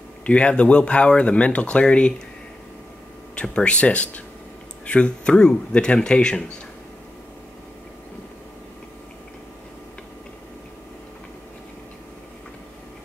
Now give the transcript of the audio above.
Do you have the willpower, the mental clarity to persist through the temptations?